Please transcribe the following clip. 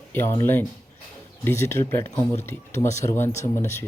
या online digital प्लॅटफॉर्मवरती तुम्हा सर्वांचं मनस्वी.